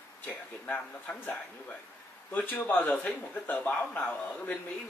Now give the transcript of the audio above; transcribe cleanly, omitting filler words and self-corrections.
Trẻ Việt Nam nó thắng giải như vậy. Tôi chưa bao giờ thấy một cái tờ báo nào ở bên Mỹ.